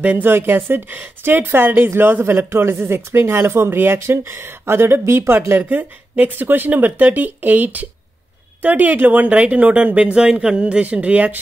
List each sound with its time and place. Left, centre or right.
0.0 s speech: right
0.3 s a woman's voice: right
2.2 s a woman's voice: right
5.5 s speech: right